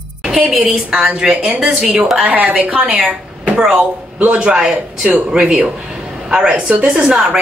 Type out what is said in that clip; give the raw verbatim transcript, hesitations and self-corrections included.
Hey beauties, Andrea. In this video, I have a Conair Pro Blow Dryer to review. Alright, so this is not